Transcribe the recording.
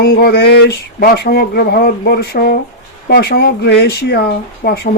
বঙ্গদেশ বা সমগ্র ভারতবর্ষ বা সমগ্র এশিয়া বা।